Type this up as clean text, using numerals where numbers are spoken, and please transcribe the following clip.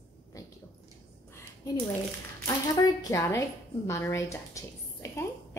Thank you. Anyway, I have organic Monterey Jack cheese, okay?